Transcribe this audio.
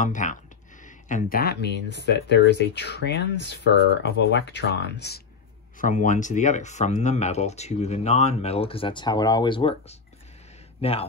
Compound. And that means that there is a transfer of electrons from one to the other, from the metal to the nonmetal, because that's how it always works. Now,